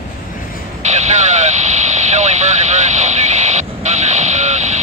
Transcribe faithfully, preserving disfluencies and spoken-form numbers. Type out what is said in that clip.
Yes, sir. Uh, Shelley Bergen Road on duty eight hundred. Uh,